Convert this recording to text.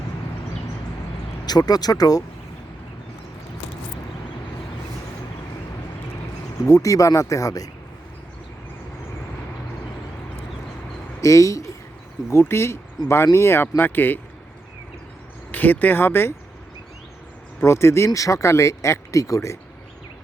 ছোট ছোট গুটি বানাতে হবে। এই গুটি বানিয়ে আপনাকে খেতে হবে প্রতিদিন সকালে একটি করে।